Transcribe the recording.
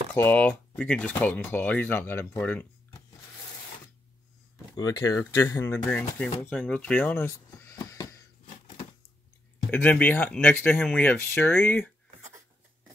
Klaw. We can just call him Klaw. He's not that important of a character in the grand scheme of things, let's be honest. And then next to him we have Shuri.